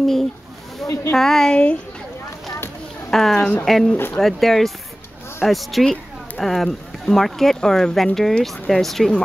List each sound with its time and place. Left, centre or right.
0.8 s a sound: centre
1.1 s a woman's voice: centre
3.1 s speech: centre
3.9 s speech: left
4.2 s speech: centre